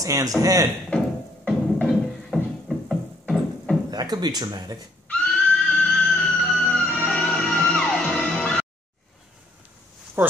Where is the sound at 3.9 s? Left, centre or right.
Right.